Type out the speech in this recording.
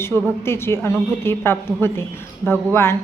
शिवभक्तीची अनुभूती प्राप्त होते. भगवान.